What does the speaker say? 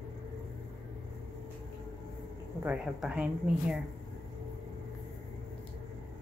What do I have behind me here?